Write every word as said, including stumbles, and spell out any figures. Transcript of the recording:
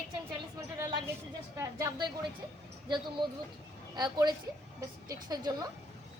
দেখছেন চ্যালেঞ্জ লাগিয়েছি, জাস্ট জাবদাই করেছি, যেহেতু মজবুত করেছি বেশ টেকসইয়ের জন্য।